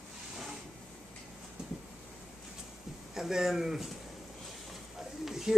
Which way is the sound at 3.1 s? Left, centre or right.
Centre.